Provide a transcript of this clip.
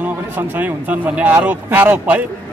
पनि सँगसँगै हुन्छन् भन्ने आरोप है।